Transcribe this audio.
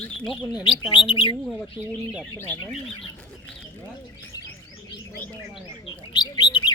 นกมันเห็นอาการมันรู้ไงว่าจูนแบบขนาดนั้น เบอร์อะไรอ่ะ